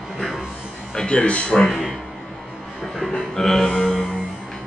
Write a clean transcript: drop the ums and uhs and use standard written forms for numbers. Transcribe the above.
I get it's friendly. But